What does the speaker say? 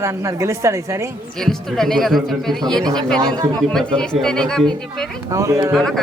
అంటున్నారు, గెలుస్తాడు ఈసారి? గెలుస్తుడనే కదా చెప్పేది. ఎన్ని చెప్పేది ఎందుకు? మాకు మంచి చేస్తేనేగా మేము చెప్పేది. అవును కదా.